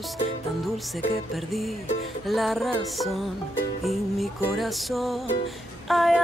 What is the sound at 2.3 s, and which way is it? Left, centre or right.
Music, centre.